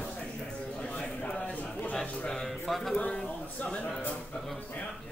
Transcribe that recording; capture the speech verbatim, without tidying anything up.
Um, we'll go five hundred.